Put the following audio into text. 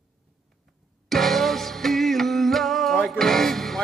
Does he love All right, girls.